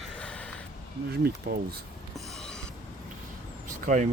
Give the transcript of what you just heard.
Нажміть паузу. Пускаємо.